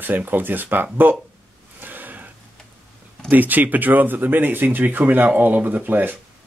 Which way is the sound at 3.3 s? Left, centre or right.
Right.